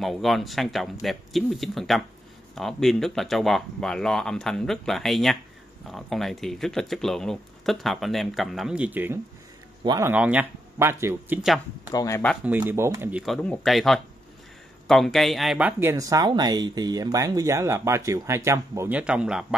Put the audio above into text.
Màu gold sang trọng đẹp 99%. Đó, pin rất là trâu bò và lo âm thanh rất là hay nha. Đó, con này thì rất là chất lượng luôn, thích hợp anh em cầm nắm di chuyển, quá là ngon nha. 3 triệu 900 con iPad mini 4, em chỉ có đúng một cây thôi. Còn cây iPad Gen 6 này thì em bán với giá là 3 triệu 200, bộ nhớ trong là.